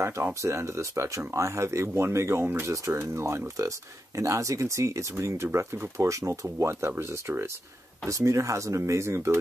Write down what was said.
Opposite end of the spectrum, I have a 1 megaohm resistor in line with this, and as you can see, it's reading directly proportional to what that resistor is. This meter has an amazing ability.